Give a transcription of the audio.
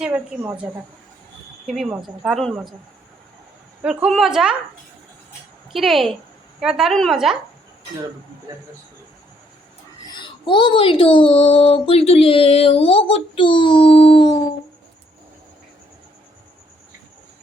এবার কি মজা দেখো, হেভি মজা, দারুণ মজা। এবার খুব মজা। কিরে, এবার দারুণ মজা। ও বলতো কুলতুলে ও কুত্তু।